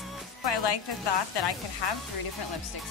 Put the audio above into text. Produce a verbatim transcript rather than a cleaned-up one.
I like the thought that I could have three different lipsticks.